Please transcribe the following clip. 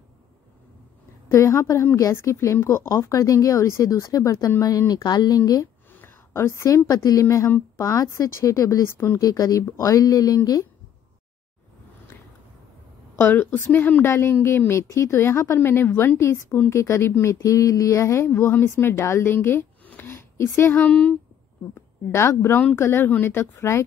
तो यहाँ पर हम गैस की फ्लेम को ऑफ कर देंगे और इसे दूसरे बर्तन में निकाल लेंगे। और सेम पतीले में हम 5 से 6 टेबल स्पून के करीब ऑयल ले लेंगे और उसमें हम डालेंगे मेथी। तो यहाँ पर मैंने 1 टीस्पून के करीब मेथी लिया है, वो हम इसमें डाल देंगे। इसे हम dark brown colour होने तक फ्राई।